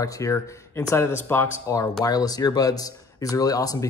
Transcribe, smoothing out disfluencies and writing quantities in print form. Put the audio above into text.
Here. Inside of this box are wireless earbuds. These are really awesome.